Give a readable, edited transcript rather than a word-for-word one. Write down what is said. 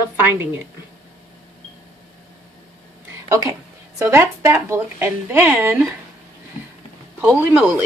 Finding it. Okay, so that's that book. And then, holy moly.